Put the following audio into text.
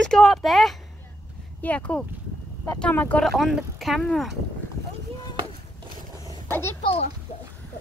Just go up there? Yeah, cool. That time I got it on the camera. Oh yeah. I did fall off though.